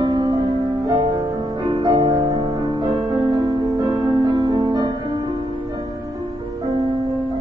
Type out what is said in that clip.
(no speech)